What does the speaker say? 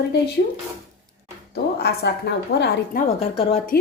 કરી દઈશું. તો આ શાકના ઉપર આ રીતના વઘાર કરવાથી.